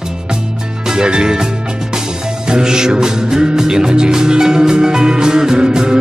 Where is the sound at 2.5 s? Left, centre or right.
Centre.